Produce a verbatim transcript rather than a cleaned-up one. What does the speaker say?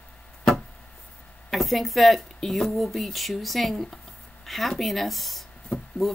I think that you will be choosing happiness.